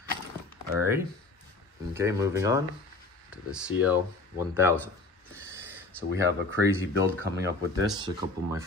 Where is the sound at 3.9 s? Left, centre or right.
Centre.